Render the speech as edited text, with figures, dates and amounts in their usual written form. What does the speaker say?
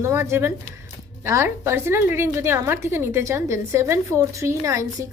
ধন্যবাদ দেবেন। আর personal reading যদি আমার থেকে নিতে চান, দেন 74396।